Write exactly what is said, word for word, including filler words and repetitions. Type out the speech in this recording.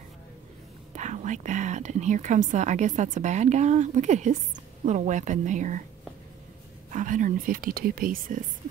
I like that. And here comes the, I guess that's a bad guy. Look at his little weapon there. five hundred fifty-two pieces.